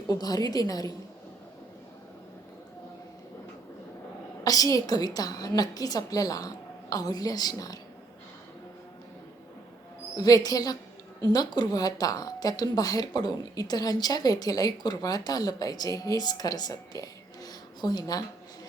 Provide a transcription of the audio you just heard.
उभारी देणारी अशी एक कविता नक्कीच आपल्याला आवडली असणार. व्यथेला न कुरवाळता त्यातून बाहेर पडून इतरांच्या व्यथेलाही कुरवाळता आलं पाहिजे, हेच खरं सत्य आहे, होय ना?